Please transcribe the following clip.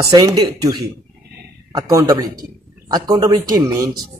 Assigned to him. Accountability. Accountability means